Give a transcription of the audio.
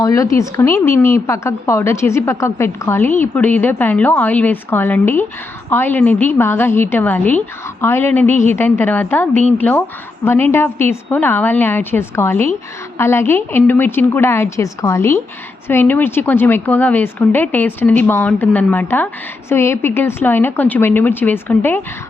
బౌల్లో తీసుకుని దీన్ని పక్కకు పౌడర్ చేసి పక్కకు పెట్టుకోవాలి. ఇప్పుడు ఇదే ప్యాన్లో ఆయిల్ వేసుకోవాలండి. ఆయిల్ అనేది బాగా హీట్ అవ్వాలి. ఆయిల్ అనేది హీట్ అయిన తర్వాత దీంట్లో 1.5 టీ స్పూన్ ఆవాల్ని యాడ్ చేసుకోవాలి. అలాగే ఎండుమిర్చిని కూడా యాడ్ చేసుకోవాలి. సో ఎండుమిర్చి కొంచెం ఎక్కువగా వేసుకుంటే టేస్ట్ అనేది బాగుంటుందన్నమాట. సో ఏ పికిల్స్లో అయినా కొంచెం ఎండుమిర్చి వేసుకుంటే